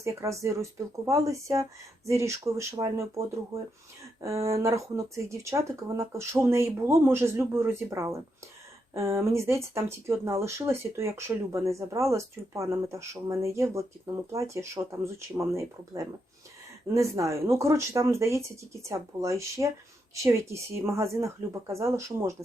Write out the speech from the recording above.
Якраз з Ірою спілкувалися, з Ірішкою, вишивальною подругою, на рахунок цих дівчаток. Вона каже, що в неї було, може, з Любою розібрали. Мені здається, там тільки одна лишилася, то якщо Люба не забрала з тюльпанами, та що в мене є в блакитному платі, що там з очима в неї проблеми. Не знаю. Ну, коротше, там, здається, тільки ця була. І ще в якихось магазинах Люба казала, що можна.